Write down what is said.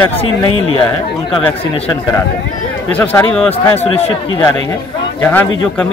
Vaccine नहीं लिया है उनका वैक्सीनेशन करा दें। ये सब सारी व्यवस्थाएं सुनिश्चित की जा रही हैं। जहां भी जो कमी।